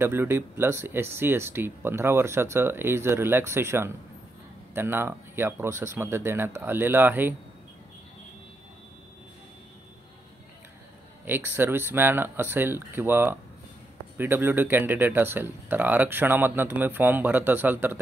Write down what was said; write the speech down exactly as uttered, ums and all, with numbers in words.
W D plus S C S T पंधरा वर्षाचं age relaxation त्यांना या प्रोसेसमध्ये देण्यात आलेलं आहे. एक्स सर्व्हिसमॅन असेल किंवा P W D candidate असेल तर आरक्षणामधनं तुम्ही फॉर्म भरत असाल तर.